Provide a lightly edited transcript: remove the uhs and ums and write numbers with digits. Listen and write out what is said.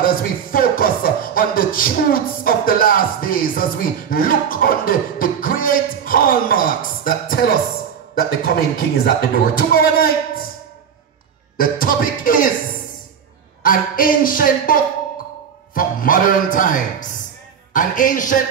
As we focus on the truths of the last days, as we look on the great hallmarks that tell us that the coming King is at the door. Tomorrow night, the topic is an ancient book for modern times. An ancient